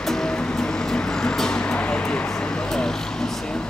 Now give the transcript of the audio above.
I had the extended.